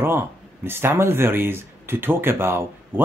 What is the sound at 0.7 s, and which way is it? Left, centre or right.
Speech, right.